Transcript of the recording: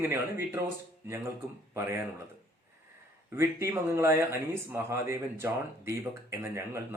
ഇങ്ങനെയാണ് വി ട്രോസ്റ്റ് ഞങ്ങൾക്കും പറയാനുള്ളത്. വി ടീം അംഗങ്ങളായ അനീസ്, മഹാദേവൻ, ജോൺ, ദീപക് എന്ന ഞങ്ങൾ.